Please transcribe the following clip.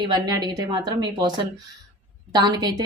ఇవన్నీ అడిగితే మాత్రం మీ పర్సన్ దానికైతే.